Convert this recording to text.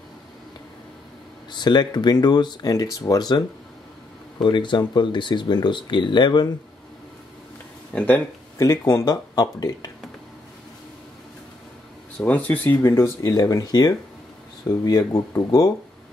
Select Windows and its version. For example, this is Windows 11, and then click on the update. So once you see Windows 11 here, so we are good to go.